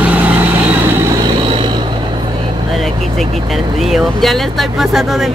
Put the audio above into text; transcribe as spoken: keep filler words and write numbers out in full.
Ahora aquí se quita el frío. Ya le estoy pasando de